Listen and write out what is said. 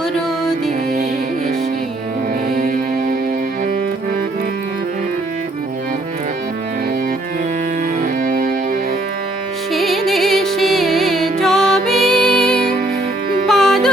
পরদেশি। সে দেশে যবে।